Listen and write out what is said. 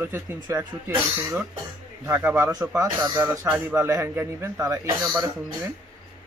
হচ্ছে 361 elephant road, Dhaka 1205। আর যারা শাড়ি বা লেহেঙ্গা নেবেন তারা এই নাম্বারে ফোন দিবেন।